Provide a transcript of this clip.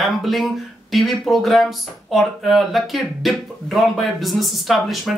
Gambling, TV programs, or lucky dip drawn by a business establishment.